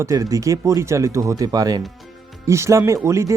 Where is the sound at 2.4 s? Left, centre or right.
Right.